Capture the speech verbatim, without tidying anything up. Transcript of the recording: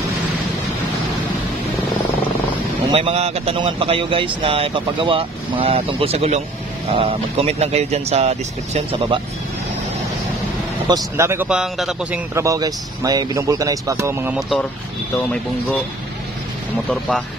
Kung may mga katanungan pa kayo guys na ipapagawa, mga tungkol sa gulong, uh, mag-comment lang kayo dyan sa description sa baba. Tapos, ang dami ko pang tatapusin trabaho guys. May binubulkanize pa ako, mga motor. Dito may bunggo, may motor pa.